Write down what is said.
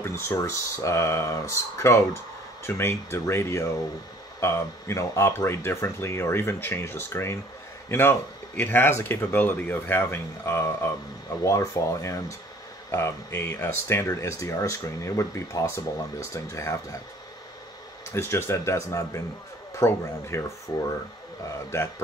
Open source code to make the radio, operate differently or even change the screen. You know, it has the capability of having a waterfall and a standard SDR screen. It would be possible on this thing to have that. It's just that that's not been programmed here for that.